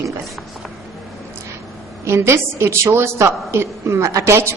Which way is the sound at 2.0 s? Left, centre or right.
Right.